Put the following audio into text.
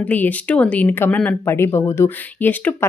ಎಷ್ಟು ಒಂದು ಇನ್ಕಮ್ನ ನಾನು ಪಡಿಬಹುದು, ಎಷ್ಟು.